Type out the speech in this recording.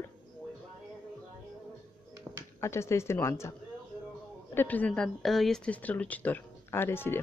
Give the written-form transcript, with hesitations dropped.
Aceasta este nuanța. Reprezentant, este strălucitor, are side.